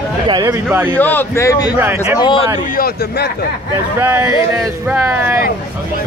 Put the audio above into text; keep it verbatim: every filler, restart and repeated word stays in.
We got everybody. New York, baby. We got It's all everybody. New York, the Mecca. That's right, that's right.